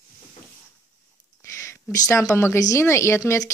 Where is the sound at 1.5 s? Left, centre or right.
Left.